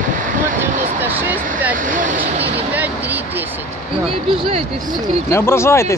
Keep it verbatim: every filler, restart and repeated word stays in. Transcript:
ноль девяносто шесть пять ноль четыре пять три десять. И не обижайтесь, мы Не ображайтесь.